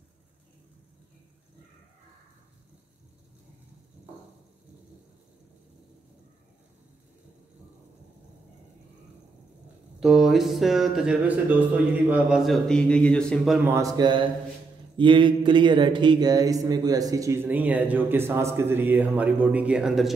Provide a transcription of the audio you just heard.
तो इस तजर्बे से दोस्तों यही बात वाज़ेह होती है कि ये जो सिंपल मास्क है ये क्लियर है, ठीक है, इसमें कोई ऐसी चीज़ नहीं है जो कि सांस के ज़रिए हमारी बॉडी के अंदर।